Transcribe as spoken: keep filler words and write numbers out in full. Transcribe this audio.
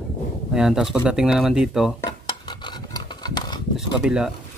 Ayan, tapos pagdating na naman dito, dito sa kabila,